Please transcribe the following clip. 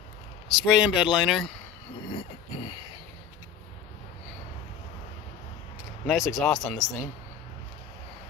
Spray and bed liner. Nice exhaust on this thing.